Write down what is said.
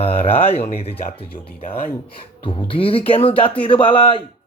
নারায়ণের জাত যদি নাই, তোদের কেন জাতের বালাই?